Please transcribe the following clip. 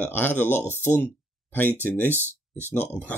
I had a lot of fun painting this. It's not a